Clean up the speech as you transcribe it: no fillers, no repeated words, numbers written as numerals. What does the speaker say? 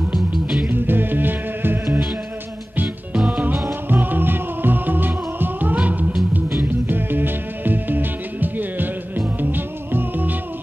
Little girl. Little girl.